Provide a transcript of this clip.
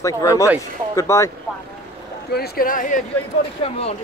Thank you very much. Goodbye. Do you want to just get out here? Have you got your body camera on?